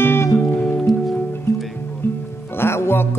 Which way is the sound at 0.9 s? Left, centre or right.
Centre.